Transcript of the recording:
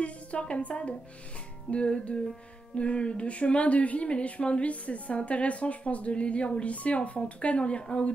Des histoires comme ça de chemin de vie, mais les chemins de vie, c'est intéressant, je pense, de les lire au lycée, enfin en tout cas d'en lire un ou